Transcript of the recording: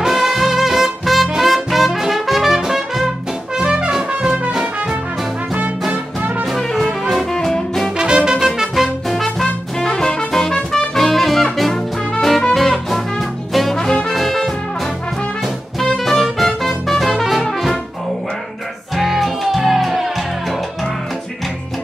Oh, when the saints go marching in.